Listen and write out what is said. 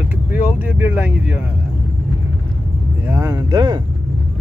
Artık bir yol diye birlen gidiyor öyle. Yani değil mi?